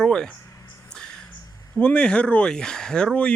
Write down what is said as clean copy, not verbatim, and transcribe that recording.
Герої. Вони герої. Герої.